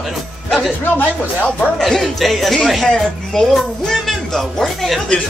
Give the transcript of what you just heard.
Now, his real name was Alberto. He had more women, though. Where the hell did